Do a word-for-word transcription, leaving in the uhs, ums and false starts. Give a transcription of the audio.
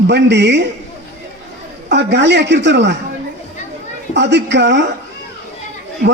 ಬಂಡಿ ಆ ಗಾಲಿ ಹಾಕಿರ್ತಾರಲ್ಲ, ಅದಕ್ಕ.